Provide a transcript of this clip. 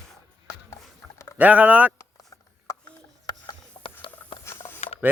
দেখা যাক।